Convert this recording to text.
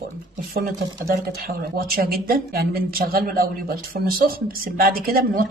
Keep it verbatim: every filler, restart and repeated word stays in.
الفرن تبقى درجة حرارة واطية جدا، يعني بنشغله الأول يبقى الفرن سخن، بس بعد كده بنوطي.